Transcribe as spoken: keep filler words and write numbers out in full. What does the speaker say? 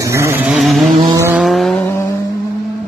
(no speech)